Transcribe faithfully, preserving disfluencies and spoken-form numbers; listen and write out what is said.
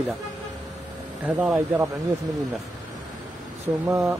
هذا راه يدير أربعمية وثمانين الف سوما.